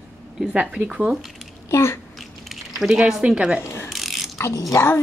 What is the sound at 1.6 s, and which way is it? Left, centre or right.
Speech, left.